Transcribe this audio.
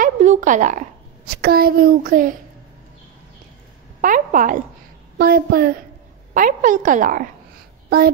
Blue color. Sky blue color. Purple. Purple. Purple color.